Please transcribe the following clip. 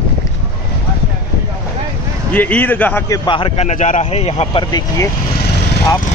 ये ईदगाह के बाहर का नज़ारा है। यहाँ पर देखिए आप।